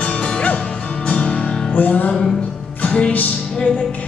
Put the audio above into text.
Well, I'm pretty sure that.